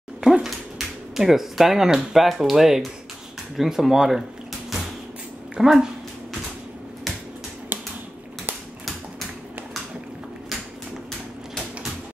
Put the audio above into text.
Come on. Look at this, standing on her back legs to drink some water. Come on.